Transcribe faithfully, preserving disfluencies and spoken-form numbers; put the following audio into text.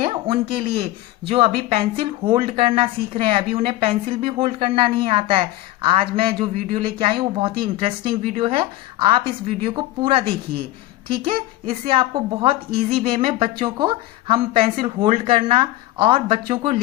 उनके लिए जो अभी पेंसिल होल्ड करना सीख रहे हैं, अभी उन्हें पेंसिल भी होल्ड करना नहीं आता है। आज मैं जो वीडियो लेके आई हूँ वो बहुत ही इंटरेस्टिंग वीडियो है, आप इस वीडियो को पूरा देखिए, ठीक है। इससे आपको बहुत इजी वे में बच्चों को हम पेंसिल होल्ड करना और बच्चों को।